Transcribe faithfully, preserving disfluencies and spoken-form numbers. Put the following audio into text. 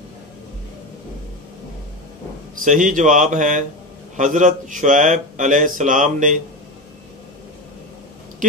सही जवाब है हज़रत शुऐब अलैहिस्सलाम ने।